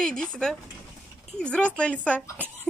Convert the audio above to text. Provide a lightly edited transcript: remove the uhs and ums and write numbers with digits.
Иди сюда. Ты взрослая лиса.